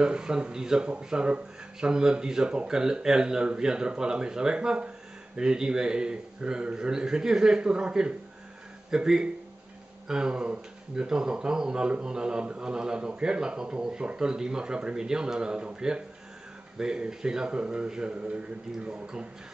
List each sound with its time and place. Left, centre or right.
0.0 s speech: centre